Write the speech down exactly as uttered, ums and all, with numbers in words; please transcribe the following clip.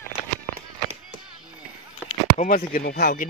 ผมว่าสิกินมะพร้าวกิน